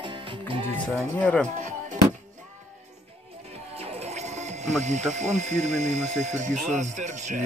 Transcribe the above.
Кондиционера. Магнитофон фирменный Massey Ferguson.